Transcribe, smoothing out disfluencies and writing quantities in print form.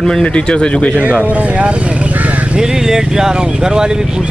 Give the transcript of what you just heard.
ने teachers education का। यार मैं डेली लेट जा रहा हूँ, घर वाले भी पूछ।